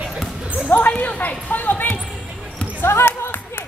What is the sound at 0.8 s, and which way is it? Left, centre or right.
Speech, left.